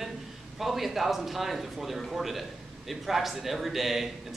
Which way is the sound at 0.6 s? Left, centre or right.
Centre.